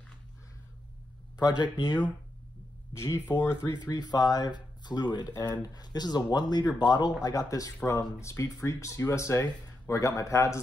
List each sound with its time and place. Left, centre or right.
1.4 s speech: left
2.9 s speech: left
3.6 s speech: left